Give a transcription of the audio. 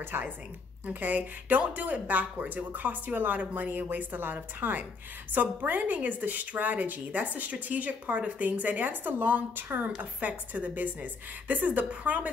Advertising. Okay, don't do it backwards. It will cost you a lot of money and waste a lot of time. So branding is the strategy. That's the strategic part of things, and that's the long-term effects to the business. This is the promise.